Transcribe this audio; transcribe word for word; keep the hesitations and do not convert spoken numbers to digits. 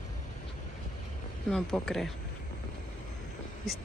No puedo creer.